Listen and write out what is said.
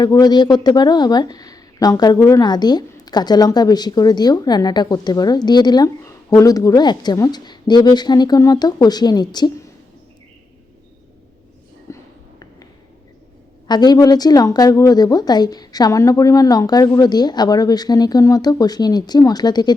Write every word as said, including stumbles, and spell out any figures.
গুঁড়ো দিয়ে করতে পারো, আবার লঙ্কার গুঁড়ো না দিয়ে কাঁচা লঙ্কা বেশি করে দিয়েও রান্নাটা করতে পারো। দিয়ে দিলাম হলুদ গুঁড়ো এক চামচ, দিয়ে বেশ খানিকক্ষণ মতো কষিয়ে নিচ্ছি। আগেই বলেছি লঙ্কার গুঁড়ো দেবো, তাই সামান্য পরিমাণ লঙ্কার গুঁড়ো দিয়ে আবারও বেশ খানিকক্ষণ মতো কষিয়ে নিচ্ছি। মশলা থেকে।